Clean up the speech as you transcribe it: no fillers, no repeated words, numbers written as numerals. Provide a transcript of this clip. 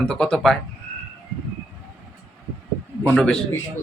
তো কত পায়? 15-20।